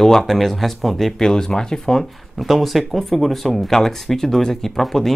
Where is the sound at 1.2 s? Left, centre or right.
Centre.